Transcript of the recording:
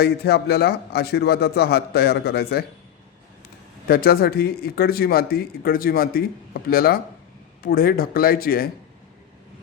इथे आपल्याला आशीर्वादाचा हात तयार करायचा आहे. त्याच्यासाठी इकडची माती इकडची माती आपल्याला पुढे ढकलायची आहे.